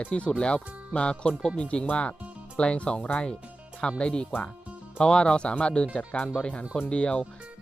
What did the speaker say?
ที่สุดแล้วมาค้นพบจริง ๆ ว่าแปลง2ไร่ทำได้ดีกว่า เพราะว่าเราสามารถเดินจัดการบริหารคนเดียว